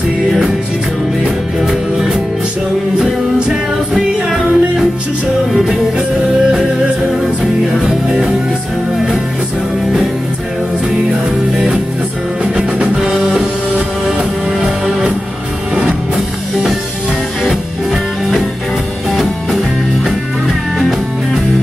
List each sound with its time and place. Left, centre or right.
1.6 s music: centre
3.9 s music: centre
11.1 s music: centre
14.6 s music: centre